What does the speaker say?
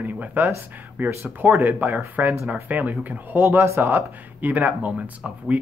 With us, we are supported by our friends and our family who can hold us up even at moments of weakness.